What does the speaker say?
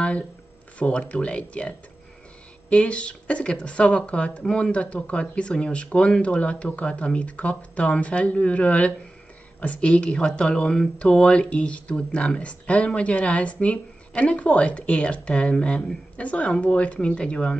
Fordul egyet. És ezeket a szavakat, mondatokat, bizonyos gondolatokat, amit kaptam felülről, az égi hatalomtól, így tudnám ezt elmagyarázni, ennek volt értelme. Ez olyan volt, mint egy olyan